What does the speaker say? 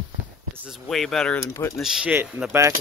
This is way better than putting the shit in the back.